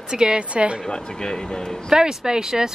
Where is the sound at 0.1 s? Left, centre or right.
Right.